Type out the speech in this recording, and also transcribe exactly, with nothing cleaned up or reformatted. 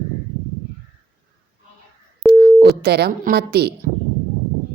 ഉത്തരം മത്തി.